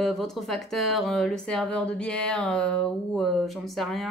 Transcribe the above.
Votre facteur, le serveur de bière ou j'en sais rien.